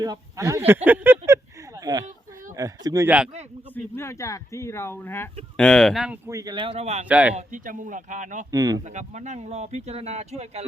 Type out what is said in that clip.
สืบเนื่องจาก สืบเนื่องจากที่เรานะฮะ เออ นั่งคุยกันแล้วระหว่าง ใช่ รอที่จะมุงหลังคาเนาะ อืม นะครับมานั่งรอพิจารณาช่วยกัน